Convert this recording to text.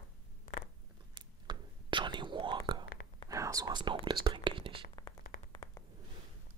Johnny Walker. Ja, sowas Nobles trinke ich nicht.